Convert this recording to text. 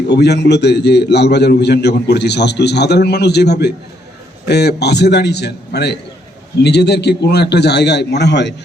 অভিযানগুলোতে, যে লালবাজার অভিযান যখন করেছি, স্বাস্থ্য সাধারণ মানুষ যেভাবে পাশে দাঁড়িয়েছেন, মানে নিজেদেরকে কোনো একটা জায়গায় মনে হয়।